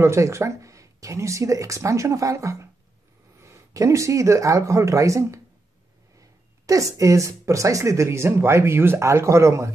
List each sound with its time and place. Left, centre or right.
0.0 s speech: right